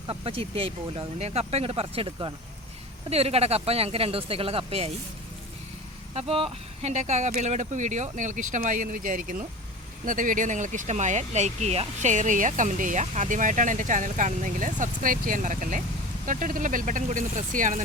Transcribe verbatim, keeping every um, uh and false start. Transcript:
കപ്പ ചീത്തയായി പോകുമല്ലോ. അതുകൊണ്ട് ഞാൻ കപ്പ ഇങ്ങോട്ട് പറിച്ചെടുക്കുകയാണ്. അതേ ഒരു കട കപ്പ ഞങ്ങൾക്ക് രണ്ട് ദിവസത്തേക്കുള്ള കപ്പയായി. അപ്പോൾ എന്റെ ക- വിളവെടുപ്പ് വീഡിയോ നിങ്ങൾക്ക് ഇഷ്ടമായി എന്ന് വിചാരിക്കുന്നു. ഇന്നത്തെ വീഡിയോ നിങ്ങൾക്ക് ഇഷ്ടമായാൽ ലൈക്ക് ചെയ്യുക, ഷെയർ ചെയ്യുക, കമൻറ്റ് ചെയ്യുക. ആദ്യമായിട്ടാണ് എന്റെ ചാനൽ കാണുന്നതെങ്കിൽ സബ്സ്ക്രൈബ് ചെയ്യാൻ മറക്കല്ലേ. തൊട്ടടുത്തുള്ള ബെൽ ബട്ടൺ കൂടി ഒന്ന് പ്രസ് ചെയ്യുകയാണെന്നുണ്ടെങ്കിൽ.